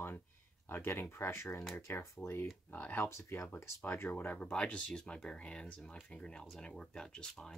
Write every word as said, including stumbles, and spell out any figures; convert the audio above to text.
Uh, getting pressure in there carefully. Uh, it helps if you have like a spudger or whatever, but I just used my bare hands and my fingernails and it worked out just fine.